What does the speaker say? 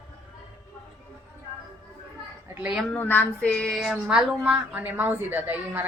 એટલે એમનું નામ છે માલુમા અને માવજી દાદા, એ મારા.